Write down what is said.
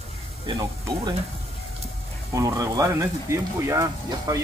En octubre. Por lo regular en ese tiempo ya está bien.